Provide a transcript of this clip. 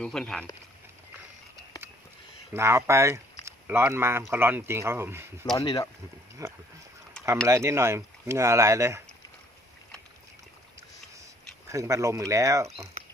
พื้นฐาน หนาวไป ร้อนมาก็ร้อนจริงครับผม ร้อนดีแล้ว ทำอะไรนิดหน่อยเหงื่อไหลเลย พึ่งพัดลมอีกแล้ว